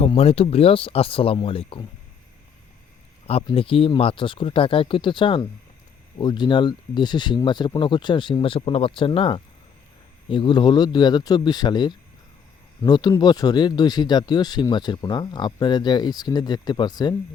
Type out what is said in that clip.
সম্মানিত ব্রিয়স, আসসালামু আলাইকুম। আপনি কি মাছ চাষ করে টাকা আয় করতে চান? অরিজিনাল দেশি শিং মাছের পোনা খুঁজছেন, শিং মাছের পোনা পাচ্ছেন না? এগুলো হলো 2024 সালের নতুন বছরের দেশি জাতীয় শিং মাছের পোনা। আপনারা যে স্ক্রিনে দেখতে পাচ্ছেন।